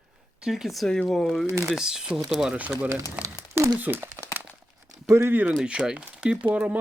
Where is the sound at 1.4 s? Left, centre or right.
Right.